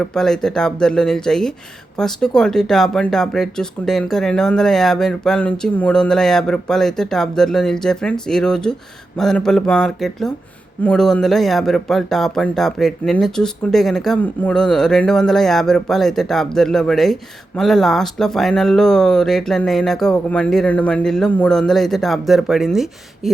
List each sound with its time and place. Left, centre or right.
0.0 s speech: centre